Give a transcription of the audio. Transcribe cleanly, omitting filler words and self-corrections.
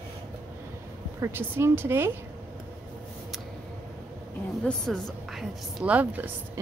Purchasing today. And this is, I just love this.